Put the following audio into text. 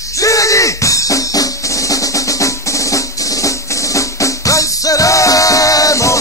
¡Sigue allí! Venceremos.